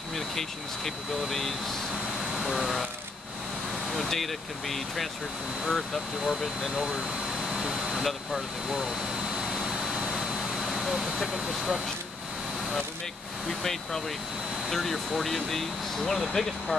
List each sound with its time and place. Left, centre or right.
0.1 s speech: centre
4.0 s speech: centre
6.8 s air conditioning: centre
8.0 s speech: centre
8.6 s jet engine: centre
10.1 s vehicle: centre
13.5 s speech: centre